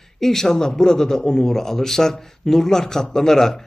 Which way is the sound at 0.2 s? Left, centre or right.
Centre.